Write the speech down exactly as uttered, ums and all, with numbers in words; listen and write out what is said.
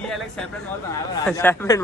ये अलग separate mall बनाया हुआ है। सेपरेट।